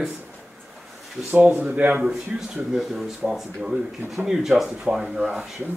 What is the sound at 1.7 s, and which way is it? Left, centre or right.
Speech, right.